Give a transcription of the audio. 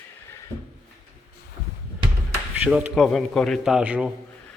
W środkowym korytarzu.